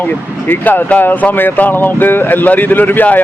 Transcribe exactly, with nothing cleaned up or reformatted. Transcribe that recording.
ഈ ക- ക- സമയത്താണ് നമുക്ക് എല്ലാ രീതിയിലും ഒരു വ്യായാമം.